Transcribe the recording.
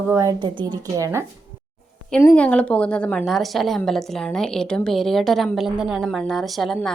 വ്ലോഗുമായിട്ട് എത്തിയിരിക്കുകയാണ്. ഇന്ന് ഞങ്ങൾ പോകുന്നത് മണ്ണാറശാല അമ്പലത്തിലാണ്. ഏറ്റവും പേരുകേട്ട ഒരു അമ്പലം തന്നെയാണ് മണ്ണാറശാല.